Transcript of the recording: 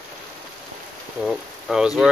Well, I was worried.